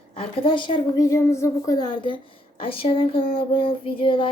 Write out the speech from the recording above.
Arkadaşlar, bu videomuz da bu kadardı. Aşağıdan kanala abone olup videoya like